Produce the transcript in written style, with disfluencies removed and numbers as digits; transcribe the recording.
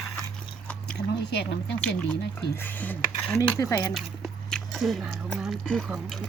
อันน้องอีแขกน่ะมันจังเส้นดีนะจี อันนี้ซื้อใส่อันไหน ซื้อหน้าโรงงานซื้อของ